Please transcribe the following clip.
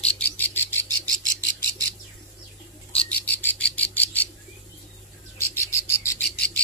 (no speech)